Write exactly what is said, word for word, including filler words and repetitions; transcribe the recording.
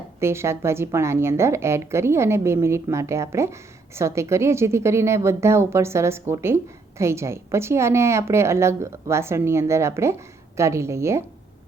તે શાકભાજી પણ આની અંદર એડ કરી અને બે મિનિટ માટે આપણે સોતે કરીએ, જેથી કરીને બધા ઉપર સરસ કોટિંગ થઈ જાય. પછી આને આપણે અલગ વાસણની અંદર આપણે કાઢી લઈએ.